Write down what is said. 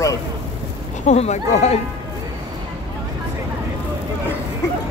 Road. Oh my God.